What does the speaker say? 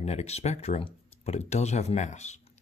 Magnetic spectrum, but it does have mass.